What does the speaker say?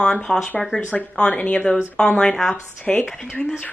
On Poshmark or just like on any of those online apps take. I've been doing this for